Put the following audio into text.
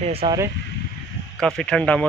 हैं सारे, काफ़ी ठंडा मौसम।